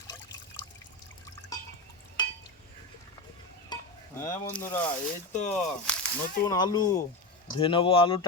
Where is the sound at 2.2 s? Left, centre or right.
Centre.